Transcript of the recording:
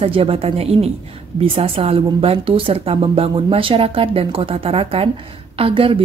Jabatannya ini bisa selalu membantu serta membangun masyarakat dan Kota Tarakan agar